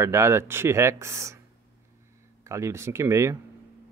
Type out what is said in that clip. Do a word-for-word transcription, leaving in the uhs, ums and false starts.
Guardada T-Rex, calibre cinco e meio.